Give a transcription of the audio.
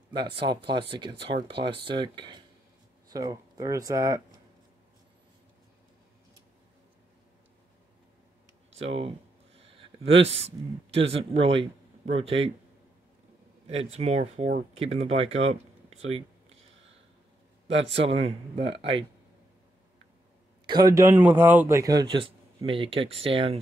That soft plastic, it's hard plastic. So there's that. So this doesn't really rotate. It's more for keeping the bike up. So that's something that I could have done without. They could have just made a kickstand.